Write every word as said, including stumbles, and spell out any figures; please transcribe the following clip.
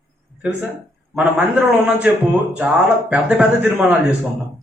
తెలుసా? మన మందిరంలో ఉన్నాం చెప్పు చాలా పెద్ద పెద్ద తీర్మానాలు చేసుకుంటాం.